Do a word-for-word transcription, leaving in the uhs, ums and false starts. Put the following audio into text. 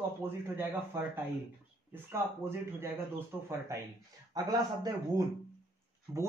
Opposite हो जाएगा fertile, इसका अपोजिट हो जाएगा दोस्तों फर्टाइल। अगला शब्द है वून। वून।